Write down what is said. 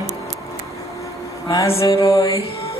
Mazuroy.